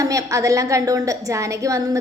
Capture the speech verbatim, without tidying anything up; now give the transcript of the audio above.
സമയം അതെല്ലാം കണ്ടുകൊണ്ട് ജാനകി വന്ന്.